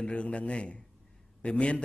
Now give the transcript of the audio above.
រឿងហ្នឹងទេវាមាន។